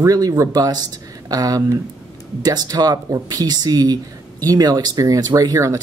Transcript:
Really robust desktop or PC email experience right here on the